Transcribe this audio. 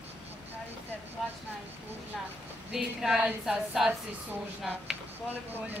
O kraljice plačna i tužna, Di kraljica sad si sužna. Koliko.